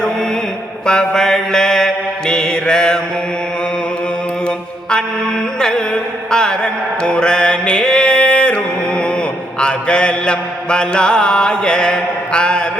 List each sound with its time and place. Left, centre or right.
0.9 s mantra: centre
4.4 s mantra: centre